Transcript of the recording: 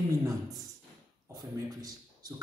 Determinants of a matrix. So.